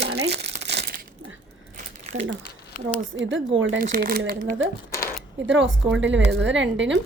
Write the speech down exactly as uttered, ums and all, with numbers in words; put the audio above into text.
ആണേ. കണ്ടോ, റോസ്. ഇത് ഗോൾഡൻ ഷെയ്ഡിൽ വരുന്നത്, ഇത് റോസ് ഗോൾഡിൽ വരുന്നത്. രണ്ടിനും.